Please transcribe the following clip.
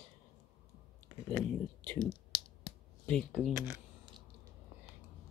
Then the two big green.